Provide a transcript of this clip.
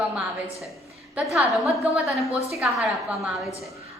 આવે છે તથા રમતગમત અને પૌષ્ટિક આહાર આપવામાં આવે છે.